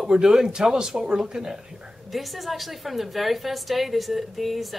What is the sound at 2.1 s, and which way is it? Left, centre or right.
A woman's voice, centre.